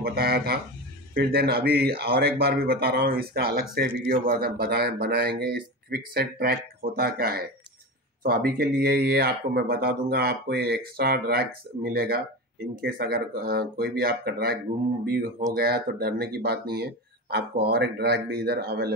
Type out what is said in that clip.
बताया था। फिर then अभी और एक बार भी बता रहा हूँ, इसका अलग से वीडियो बनाएंगे इस quick set track होता क्या है। तो अभी के लिए ये आपको मैं बता दूंगा, आपको ये एक्स्ट्रा ड्रैग्स मिलेगा। इनकेस अगर कोई भी आपका ड्रैग गुम भी हो गया तो डरने की बात नहीं है, आपको और एक ड्रैग भी इधर अवेलेबल।